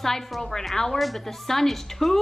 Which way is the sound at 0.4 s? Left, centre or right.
Centre.